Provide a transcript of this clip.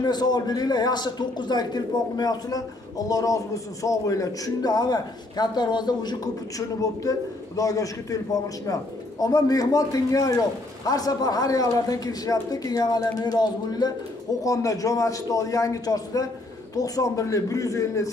Savol beringlar, yaxshi 9dagi telefon qilmayapsizlar. Alloh rozi bo'lsin, sog' bo'linglar. Tushundi hamma. Katta ro'zda уже ko'pi tushunib bo'pti. Xudoga shukr, telefon qilishmayapti. Ammo mehmon tingan yo'q. Har safar har yoqlardan kelishyapti. Kelgan alamga rozi bo'linglar. Qo'qonda Juma masjidi oldi, yangi Chorsida 91 150.